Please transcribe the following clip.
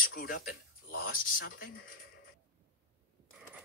Screwed up and lost something?